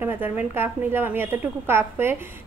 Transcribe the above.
Measurement cup নিলাম। আমি এতটুকু কাপে।